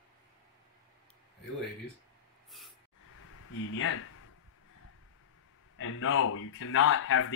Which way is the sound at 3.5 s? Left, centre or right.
Left.